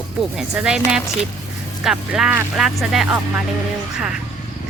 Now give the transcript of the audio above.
ปลูกเนี่ยจะได้แนบชิดกับราก รากจะได้ออกมาเร็วๆค่ะ